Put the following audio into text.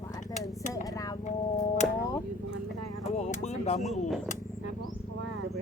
เดินเสราโว ยืนตรงนั้นไม่ได้ เขาบอกว่าปืนดามืออู นะเพราะว่า